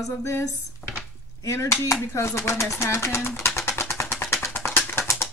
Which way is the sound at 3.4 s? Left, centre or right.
Left.